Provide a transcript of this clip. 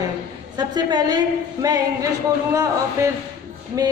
सबसे पहले मैं इंग्लिश बोलूँगा और फिर।